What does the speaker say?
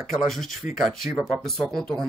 Aquela justificativa para a pessoa contornar.